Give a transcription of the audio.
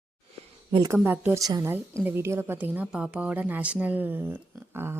Welcome back to our channel. இந்த வீடியோவில் பார்த்தீங்கன்னா பாப்பாவோட நேஷ்னல்.